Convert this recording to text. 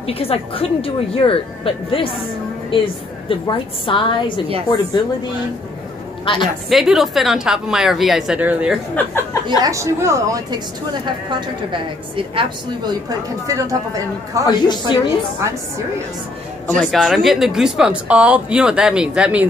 Because I couldn't do a yurt, but this is the right size and portability. Yes. Maybe it'll fit on top of my RV, I said earlier. It actually will. It only takes 2.5 contractor bags. It absolutely will. You can fit on top of any car. Are you serious? I'm serious. Oh my God, I'm getting the goosebumps all. You know what that means? That means